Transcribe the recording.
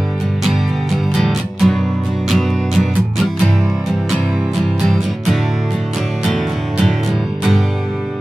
(no speech)